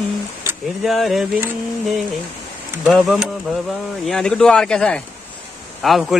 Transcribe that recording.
हृदयारविंदे भवम भवानी। यहाँ देखो द्वार कैसा है आपको।